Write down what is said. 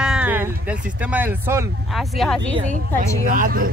Del sistema del sol. Así es, así, sí, está chido.